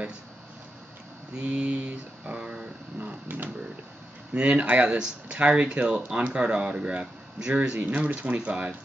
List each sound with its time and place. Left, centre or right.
1.3 s speech: right
3.3 s speech: right
4.3 s speech: right